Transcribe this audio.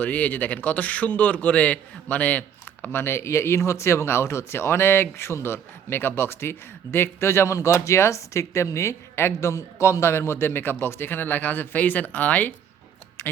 এই যে দেখেন কত সুন্দর করে মানে মানে ইন হচ্ছে এবং আউট হচ্ছে। অনেক সুন্দর মেকআপ বক্সটি, দেখতেও যেমন গর্জিয়াস ঠিক তেমনি একদম কম দামের মধ্যে মেকআপ বক্স। এখানে লেখা আছে face and I.